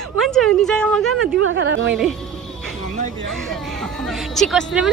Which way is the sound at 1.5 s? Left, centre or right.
Right.